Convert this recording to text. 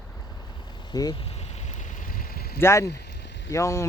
See? Diyan, yung